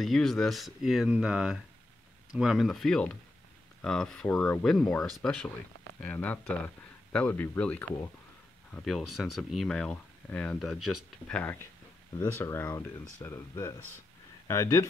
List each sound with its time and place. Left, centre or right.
0.0 s speech: centre
10.8 s speech: left
11.2 s speech: centre